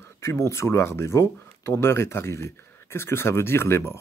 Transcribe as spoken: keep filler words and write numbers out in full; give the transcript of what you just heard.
Tu montes sur le Har Nevo, ton heure est arrivée. Qu'est-ce que ça veut dire, les morts?